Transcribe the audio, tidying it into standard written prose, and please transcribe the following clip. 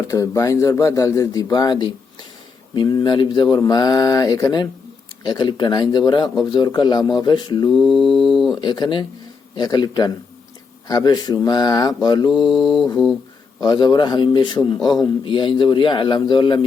হবে। বাইন জবর বা, দাল জের দি, বা দি। মিম আলিফ জবর মা, এখানে এক আলিফ টান। আইন জবর আ, কফ জবর কা, লাম অফেস লু, এখানে এক আলিফ টান। হাবেশ মা কলুহু, অজবর হামিম বেশ হুম, অহুম, ইয়া আইন জবর ইয়া, লাম জবর লাম।